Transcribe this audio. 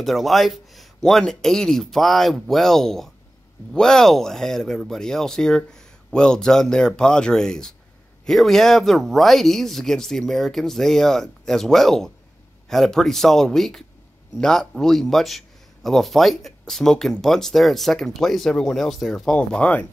Their life. 185, well ahead of everybody else here. Well done there, Padres. Here we have the righties against the Americans. They, as well, had a pretty solid week. Not really much of a fight. Smoking bunts there at second place. Everyone else there falling behind.